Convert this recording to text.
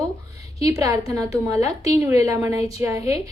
ही प्रार्थना तुम्हाला 3 वेळेला म्हणायची आहे.